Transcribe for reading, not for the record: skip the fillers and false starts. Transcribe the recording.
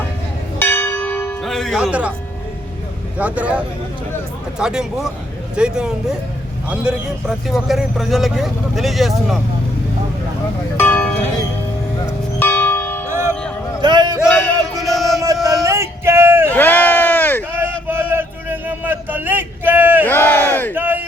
జాతర చాటింపు చేస్తూ ఉంది. అందరికీ, ప్రతి ఒక్కరి ప్రజలకి తెలియజేస్తున్నాం. జై బోలో సుడంగమ్మ తల్లికి జై! బోలో సుడంగమ్మ తల్లికి జై!